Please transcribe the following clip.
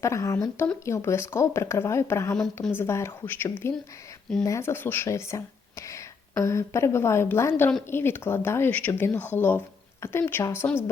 Пергаментом і обов'язково прикриваю пергаментом зверху, щоб він не засушився. Перебиваю блендером і відкладаю, щоб він охолов. А тим часом